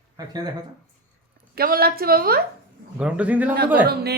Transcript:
হ্যাঁ, খেয়ে দেখো তো। কেমন লাগছে বাবু? গরমটা দিয়ে দিলাম তো। গরম নেই।